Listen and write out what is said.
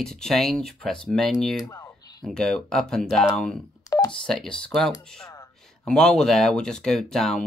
To change, press menu and go up and down and set your squelch. And while we're there, we'll just go down.